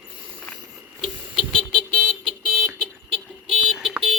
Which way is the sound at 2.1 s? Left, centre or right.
Centre.